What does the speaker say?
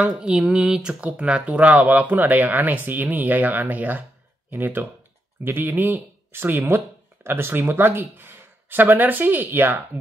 Ini cukup natural, walaupun ada yang aneh sih ini ya, yang aneh ya. Ini tuh. Jadi ini selimut, ada selimut lagi. Sebenarnya sih ya.